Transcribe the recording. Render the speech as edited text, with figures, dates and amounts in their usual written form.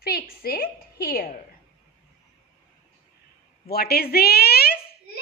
Fix it here. What is this?